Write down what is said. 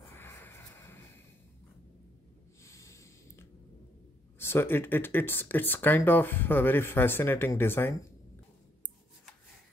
So it's kind of a very fascinating design.